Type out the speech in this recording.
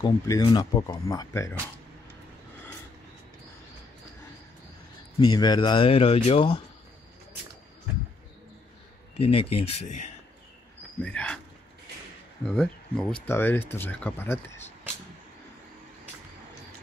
Cumplido unos pocos más, pero mi verdadero yo tiene 15. Mira, a ver, me gusta ver estos escaparates.